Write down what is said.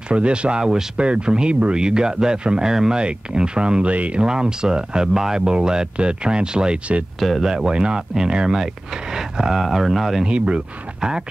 For this I was spared from Hebrew. You got that from Aramaic and from the Lamsa Bible that translates it that way, not in Aramaic or not in Hebrew.